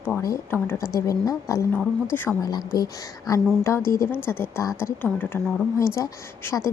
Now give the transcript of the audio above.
পরে টমেটোটা দেবেন না, তাহলে নরম হতে সময় লাগবে। আর নুনটাও দিয়ে দেবেন যাতে তাড়াতাড়ি টমেটোটা নরম হয়ে যায়। সাথে।